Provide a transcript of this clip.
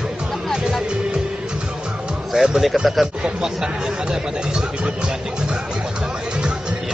Saya boleh katakan kekuatan yang ada pada SUPP berbanding dengan kekuatan.